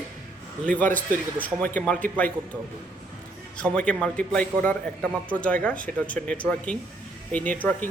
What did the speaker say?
Leverage তৈরি করতে হবে, সময়কে মাল্টিপ্লাই করতে হবে। সময়কে মাল্টিপ্লাই করার একটা মাত্র জায়গা, সেটা হচ্ছে নেটওয়ার্কিং। এই নেটওয়ার্কিং।